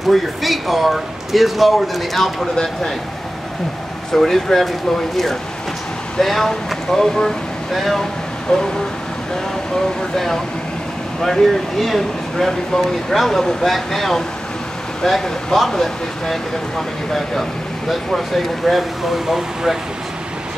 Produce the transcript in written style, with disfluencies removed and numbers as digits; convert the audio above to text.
Where your feet are is lower than the output of that tank. So it is gravity flowing here. Down, over, down, over, down, over, down. Right here at the end is gravity flowing at ground level back down, back at the bottom of that fish tank, and then we're pumping it back up. So that's where I say we're gravity flowing both directions.